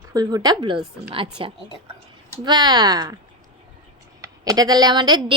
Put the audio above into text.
ফুল ফোটা ব্লসম। আচ্ছা, এই দেখো। বাহ, এটা তাহলে আমাদের।